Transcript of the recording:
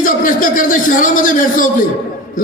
प्रश्न कर्जत शहरामध्ये भेडसावतोय.